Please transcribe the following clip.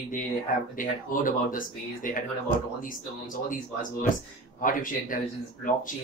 They had heard about the space, they had heard about all these terms, all these buzzwords, artificial intelligence, blockchain.